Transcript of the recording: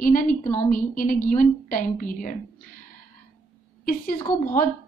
In an economy in a given time period. इस चीज़ को बहुत